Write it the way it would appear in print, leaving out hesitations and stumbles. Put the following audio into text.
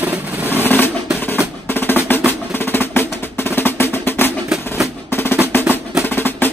(no speech)